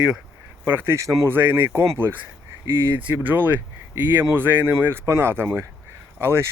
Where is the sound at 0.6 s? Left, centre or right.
Right.